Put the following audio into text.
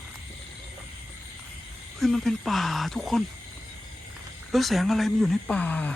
เฮ้ยมันเป็นป่าทุกคน แล้วแสงอะไรมันอยู่ในป่า